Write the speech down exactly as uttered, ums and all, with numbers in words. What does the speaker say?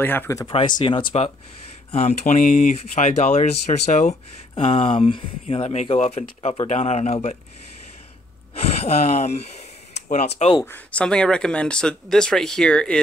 Happy with the price. You know, it's about um, twenty-five dollars or so. Um, you know, that may go up and up or down. I don't know, but um, what else? Oh, something I recommend. So this right here is.